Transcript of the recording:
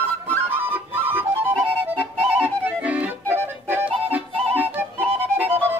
(no speech)